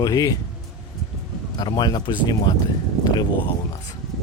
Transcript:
Нормально познімати. Тривога у нас.